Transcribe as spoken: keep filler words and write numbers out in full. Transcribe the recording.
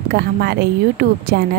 आपका हमारे YouTube channel.